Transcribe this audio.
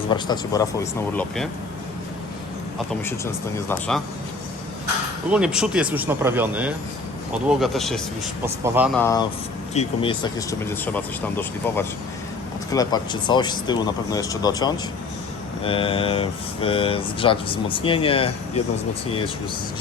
W warsztacie, bo Rafał jest na urlopie, a to mu się często nie zdarza. Ogólnie przód jest już naprawiony, podłoga też jest już pospawana, w kilku miejscach jeszcze będzie trzeba coś tam doszlifować, odklepać czy coś, z tyłu na pewno jeszcze dociąć, zgrzać wzmocnienie, jedno wzmocnienie jest już.